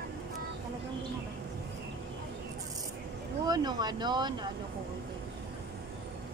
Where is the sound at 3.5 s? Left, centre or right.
Centre.